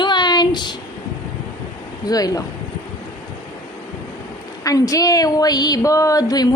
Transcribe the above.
ધ્રુવાંશ, જોઈ લો, અને જે હોય એ બધું.